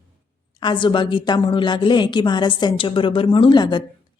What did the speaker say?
आजोबा गीता म्हणू लागले की महाराज त्यांच्याबरोबर म्हणू लागत.